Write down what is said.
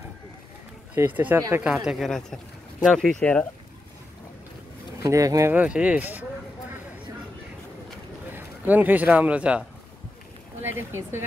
फिस त सबै काटेको रहेछ। ल फिस हेर, देख्ने पो फिस। कुन फिस राम्रो छ? उसलाई त्यो फिसको।